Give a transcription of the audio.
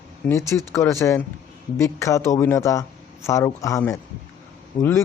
নিশ্চিত করেছেন বিখ্যাত অভিনেতা ফারুক আহমেদ।